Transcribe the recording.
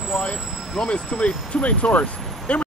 Quiet. Normally it's too many tourists.